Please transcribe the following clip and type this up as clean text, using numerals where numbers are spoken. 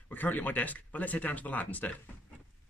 We're currently at my desk, but let's head down to the lab instead.